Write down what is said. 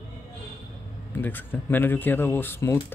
देख सकते हैं मैंने जो किया था वो स्मूथ।